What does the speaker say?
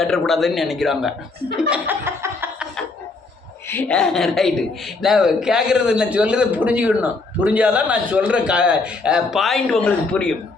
கேட்டக்கூடாதுன்னு நினைக்கிறாங்க. ரைட்டு, நான் கேட்குறது நான் சொல்கிறத புரிஞ்சுக்கணும். புரிஞ்சாதான் நான் சொல்கிற பாயிண்ட் உங்களுக்கு புரியும்.